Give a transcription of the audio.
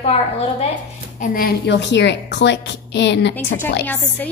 Bar a little bit, and then you'll hear it click into place.